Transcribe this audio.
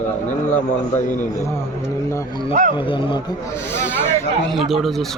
నిన్న మొన్న ఈనింది. నిన్న మొన్న అదే అనమాట. దూడ చూసు.